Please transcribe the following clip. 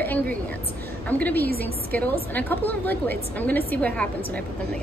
Ingredients. I'm gonna be using Skittles and a couple of liquids. I'm gonna see what happens when I put them together.